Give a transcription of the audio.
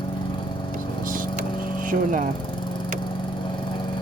So, sure na.